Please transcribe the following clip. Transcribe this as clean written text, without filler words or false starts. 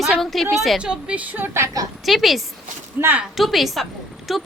এবং থ্রি পিসের। 2400 টাকা। Three piece? না, 2 পিস। 2।